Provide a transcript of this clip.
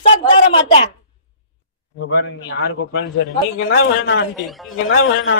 தர மாட்டேன். இங்க பாருங்க, நீ யாரு கூப்பிட்டாலும் சரி, நீங்க தான் வேணாம் ஆண்டி, நீங்க தான் வேணாம்.